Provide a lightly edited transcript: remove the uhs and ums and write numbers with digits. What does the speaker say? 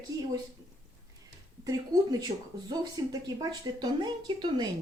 Такий ось трикутничок, зовсім такий, бачите, тоненький-тоненький.